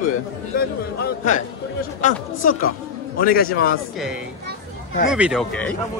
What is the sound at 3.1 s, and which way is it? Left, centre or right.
Speech, left.